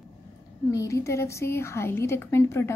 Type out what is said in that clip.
मेरी तरफ से ये highly recommend product.